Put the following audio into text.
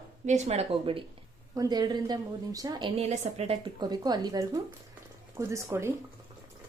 Waste ಮಾಡೋಕ್ಕೆ ಹೋಗ್ಬೇಡಿ. ಒಂದು 2ರಿಂದ 3 ನಿಮಿಷ ಎಣ್ಣೆ ಎಲ್ಲ ಸಪ್ರೇಟಾಗಿ ಬಿಟ್ಕೋಬೇಕು. ಅಲ್ಲಿವರೆಗೂ ಕುದಿಸ್ಕೊಳ್ಳಿ.